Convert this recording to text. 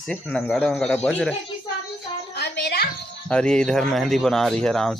से नंगाड़ा वंगाड़ा बज रहा है। और मेरा? और ये इधर मेहंदी बना रही है आराम।